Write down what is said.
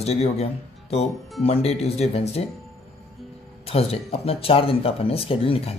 भी हो गया, तो Monday, Tuesday, Wednesday, Thursday, अपना 4 दिन का अपन ने स्केड्यूल निकाल।